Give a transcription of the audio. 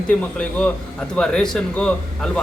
ಹೆಂಡತಿ ಮಕ್ಕಳಿಗೋ ಅಥವಾ ರೇಷನ್ಗೋ ಅಲ್ವಾ.